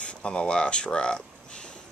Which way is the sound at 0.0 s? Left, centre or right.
Left.